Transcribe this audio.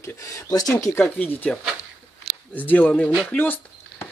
Пластинки, как видите, сделаны внахлёст.